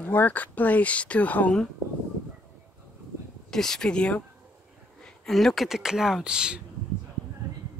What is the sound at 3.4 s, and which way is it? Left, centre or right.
Speech, centre.